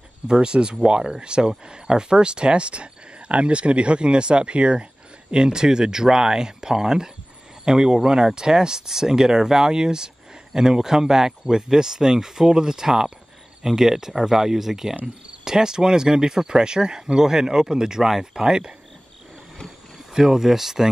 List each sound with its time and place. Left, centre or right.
0.3 s speech: right
20.2 s speech: centre